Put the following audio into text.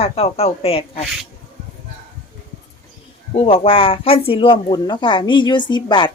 998 ค่ะ ปู่บอกว่าคันสิร่วมบุญเนาะค่ะ มีอยู่ 10 บาท